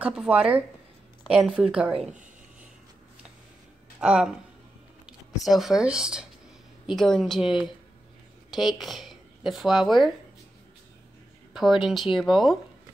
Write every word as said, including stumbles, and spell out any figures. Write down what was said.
Cup of water, and food coloring. Um, so first, you're going to take the flour, pour it into your bowl.